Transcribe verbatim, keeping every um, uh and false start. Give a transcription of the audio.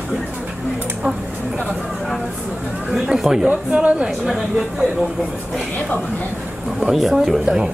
あ、パパイヤ。わからない。パパイヤって言われても。